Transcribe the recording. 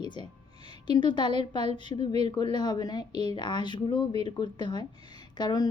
যায়। কিন্তু তালের পাল্প শুধু বের করলে হবে না, এর আঁশগুলোও বের করতে হয়, কারণ।